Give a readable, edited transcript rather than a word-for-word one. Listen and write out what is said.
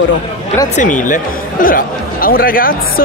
Grazie mille. Allora, a un ragazzo.